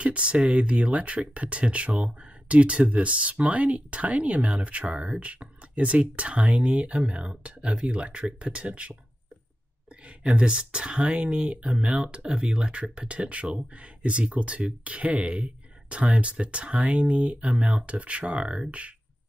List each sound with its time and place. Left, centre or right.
0.0 s speech: right
10.0 s speech: right